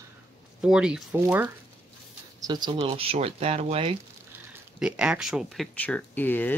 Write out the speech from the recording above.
44, so it's a little short that way. The actual picture is